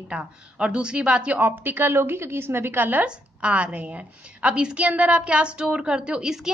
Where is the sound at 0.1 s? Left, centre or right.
Centre.